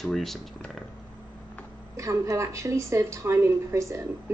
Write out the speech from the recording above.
Situations, man. Campo actually served time in prison.